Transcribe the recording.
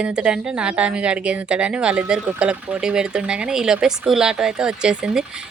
గెంతుతాడంటే నా టామీ గాడు గెంతుతాడని వాళ్ళిద్దరు కుక్కలకు పోటీ పెడుతుండగానే ఈలోపే స్కూల్ ఆటో అయితే వచ్చేసింది.